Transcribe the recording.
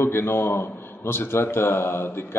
Que no se trata de